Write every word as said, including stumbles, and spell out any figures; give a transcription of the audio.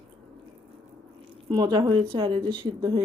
মজা হয়েছে। আর এই যে সিদ্ধ হয়ে।